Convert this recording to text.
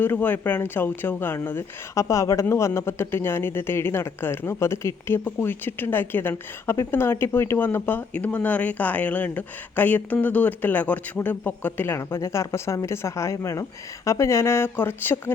പോയപ്പോഴാണ് ചൗ ചൗ കാണുന്നത്. അപ്പോൾ അവിടെ നിന്ന് വന്നപ്പോൾ തൊട്ട് ഞാനിത് തേടി നടക്കുമായിരുന്നു. അപ്പോൾ അത് കിട്ടിയപ്പോൾ കുഴിച്ചിട്ടുണ്ടാക്കിയതാണ്. അപ്പോൾ ഇപ്പോൾ നാട്ടിൽ പോയിട്ട് വന്നപ്പോൾ ഇത് നിറയെ കായകൾ കണ്ടു. കയ്യെത്തുന്ന ദൂരത്തില്ല, കുറച്ചും കൂടി പൊക്കത്തിലാണ്. അപ്പോൾ ഞാൻ കറുപ്പസ്വാമിയുടെ സഹായം വേണം. അപ്പോൾ ഞാൻ കുറച്ചൊക്കെ.